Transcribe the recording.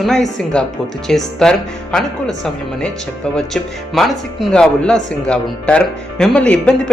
సునాయాసంగా పూర్తి చేస్తారు. అనుకూల సమయం అనే చెప్పవచ్చు. మానసికంగా ఉల్లాసంగా ఉంటారు. మిమ్మల్ని ఇబ్బంది.